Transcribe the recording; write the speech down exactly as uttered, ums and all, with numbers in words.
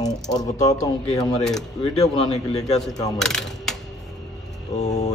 और बताता हूँ कि हमारे वीडियो बनाने के लिए कैसे काम आएगा। तो।